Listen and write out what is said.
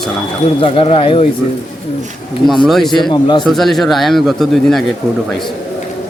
সালাম। জায়গার রায় হয়েছে? মামলা হয়েছে। মামলা আছে। 44-এর রায় আমি গত 2 দিন আগে কোর্টও পাইছি।